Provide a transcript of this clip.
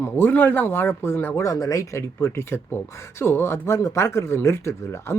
ஒரு நாள் தான் வாழப்போகுதுன்னா கூட அந்த லைட்டில் அடிப்பட்டு செத்து போகும். ஸோ அது பாருங்கள், பறக்கிறது நிறுத்துறது இல்லை.